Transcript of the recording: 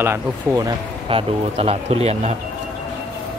ตลาดอุฟูนะครับพาดูตลาดทุเรียนนะครับ